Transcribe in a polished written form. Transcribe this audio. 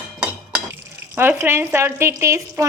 હવે ફ્રેન્ડ્સ, અડધી ટીસ્પૂન.